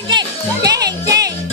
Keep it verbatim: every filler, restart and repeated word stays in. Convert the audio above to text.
Sing, sing, sing.